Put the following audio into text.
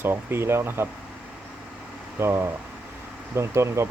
2 ปีแล้วนะครับ ก็ เบื้องต้นก็